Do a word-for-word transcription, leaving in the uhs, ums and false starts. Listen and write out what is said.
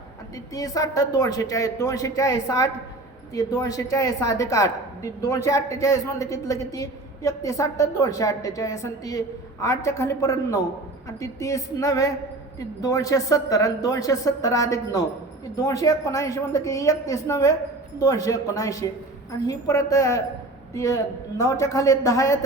आणि ती तीस आठ दोनशे चाळीस, दोनशे चाळीस आठ, ती दोनशे चाळीस अधिक आठ, ती दोनशे अठ्ठेचाळीस म्हणलं की लगे ती एकतीस आठ दोनशे अठ्ठेचाळीस आणि ती आठच्या खाली परत नऊ आणि ती तीस नव्हे ती दोनशे सत्तर आणि दोनशे सत्तर अधिक नऊ ती दोनशे एकोणऐंशी म्हणलं की एकतीस नव्हे दोनशे एकोणऐंशी. आणि ही परत ती नऊच्या खाली दहा येत.